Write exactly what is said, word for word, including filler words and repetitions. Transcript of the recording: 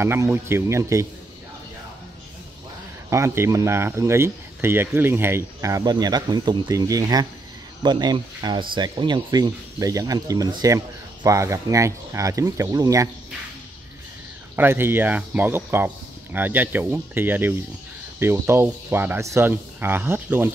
năm mươi triệu nha anh chị. Đó, anh chị mình à, ưng ý thì cứ liên hệ à, bên nhà đất Nguyễn Tùng Tiền Giang ha. Bên em à, sẽ có nhân viên để dẫn anh chị mình xem và gặp ngay à, chính chủ luôn nha. Ở đây thì à, mỗi góc cột à, gia chủ thì à, đều đều tô và đã sơn à, hết luôn anh.